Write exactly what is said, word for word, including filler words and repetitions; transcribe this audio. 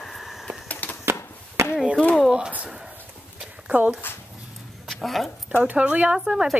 Very Totally cool. awesome. Cold. Uh-huh. Oh, totally awesome. I thought